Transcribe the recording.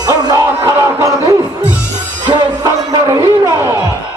अउ ला खड़ा कर दिस, जे संदर हीरा।